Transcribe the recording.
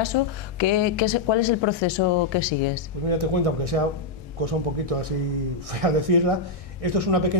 Caso, ¿cuál es el proceso que sigues? Pues mira, te cuento, aunque sea cosa un poquito así fea decirla, esto es una pequeña